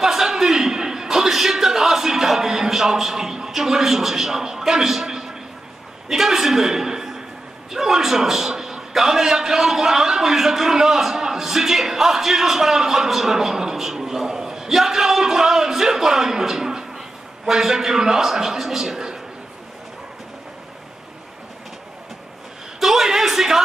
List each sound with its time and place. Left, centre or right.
0.0 s a sound: centre
6.0 s a man's voice: centre
22.8 s a man's voice: centre